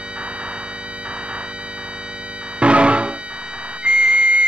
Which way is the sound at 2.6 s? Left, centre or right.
Right.